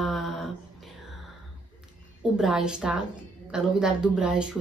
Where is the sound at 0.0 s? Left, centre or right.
Centre.